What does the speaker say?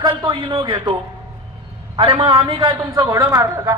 तो इनो घेतो. अरे मग आम्ही काय तुमचं घोडं मारलं का?